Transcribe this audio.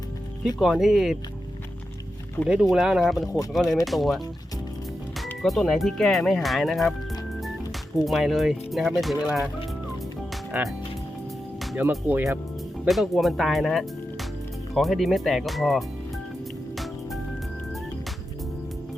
คลิปก่อนที่ ขุดให้ดูแล้วนะครับ มันขดก็เลยไม่โต ก็ต้นไหนที่แก้ไม่หายนะครับ ปลูกใหม่เลยนะครับ ไม่เสียเวลา อ่ะ เดี๋ยวมาโกยครับ ไม่ต้องกลัวมันตายนะฮะ ขอให้ดินไม่แตกก็พอ